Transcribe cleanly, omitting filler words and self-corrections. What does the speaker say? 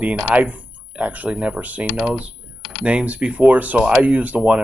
I've actually never seen those names before, so I use the one.